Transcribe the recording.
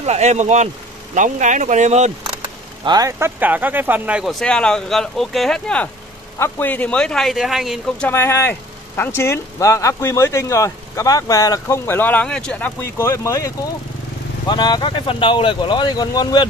Là êm và ngon, đóng cái nó còn êm hơn. Đấy, tất cả các cái phần này của xe là ok hết nhá. Ắc quy thì mới thay từ 2022 tháng 9. Vâng, ắc quy mới tinh rồi. Các bác về là không phải lo lắng chuyện ắc quy mới hay cũ. Còn các cái phần đầu này của nó thì còn ngon nguyên.